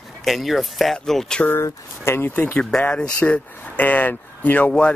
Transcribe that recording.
And you're a fat little turd, and you think you're bad and shit. And you know what?